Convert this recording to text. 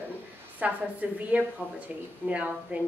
Suffer severe poverty now than